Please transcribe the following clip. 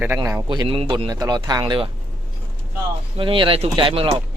ไปนักหนาวกูเห็นมึงบ่นนะตลอดทางเลยว่ะ ก็ ไม่มีอะไรถูกใจมึงหรอก